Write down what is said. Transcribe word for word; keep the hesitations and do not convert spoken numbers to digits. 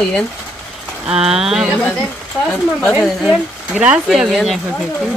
Bien. Ah, gracias, doña Josefina.